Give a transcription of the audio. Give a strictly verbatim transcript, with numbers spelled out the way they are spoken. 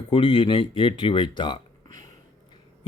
கொடியினை ஏற்றி வைத்தார்.